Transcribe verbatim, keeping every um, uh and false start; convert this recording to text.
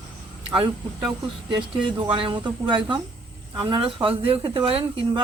আলুর পুরটাও খুব টেস্টি হয়েছে, দোকানের মতো পুরো একদম। আপনারা সস দিয়েও খেতে পারেন কিংবা।